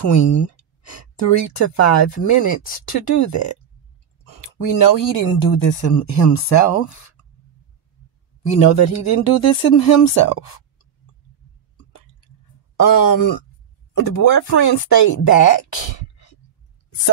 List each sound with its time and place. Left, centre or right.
0.0 s speech: left
8.5 s speech: left
12.8 s speech: left